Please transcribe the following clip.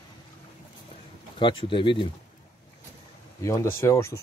Kad ću da je vidim. I onda sve ovo što su